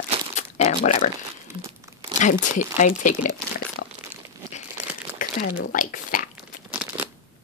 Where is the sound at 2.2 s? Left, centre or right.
Left.